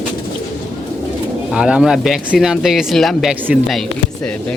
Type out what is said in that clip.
আর আমরা ভ্যাকসিন আনতে গেছিলাম, ভ্যাকসিন নাই, ঠিক আছে।